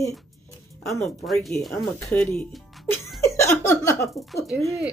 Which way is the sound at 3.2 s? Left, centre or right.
Centre.